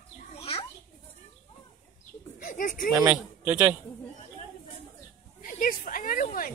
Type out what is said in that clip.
There's three. Mai, mai. Coy, coy. There's another one.